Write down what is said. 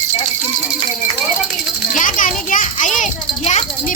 घ्या गाणी घ्या आई, घ्या मी.